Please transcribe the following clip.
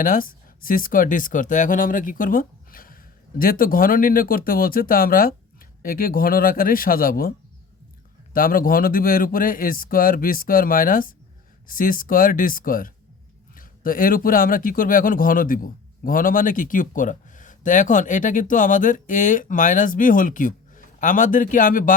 Minus C square D square. তো এখন আমরা কি করব? যেহেতু ঘন নির্ণয় করতে বলছে, তা আমরা একে ঘনর আকারে সাজাবো। তা আমরা ঘন দিব এর উপরে A square B square minus C square D square. তো এর উপরে আমরা কি করবো এখন? ঘন দিব। ঘন মানে কি? কিউব করা। তো এখন এটা কিন্তু আমাদের A minus B whole cube। আমাদেরকে আমি।